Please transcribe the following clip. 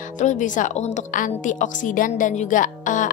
Terus bisa untuk antioksidan dan juga